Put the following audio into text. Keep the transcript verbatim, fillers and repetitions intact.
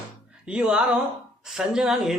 ఈ వారం సంజనాని.